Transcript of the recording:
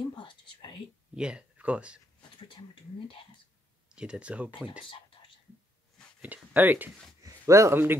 Imposters, right? Yeah, of course. Let's pretend we're doing a task. Yeah, that's the whole point. And then we'll sabotage them. Alright. Well, I'm gonna